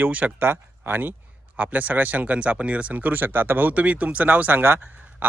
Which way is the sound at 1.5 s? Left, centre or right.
Right.